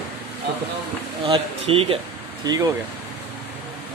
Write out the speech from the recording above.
हाँ, ठीक है, ठीक हो गया।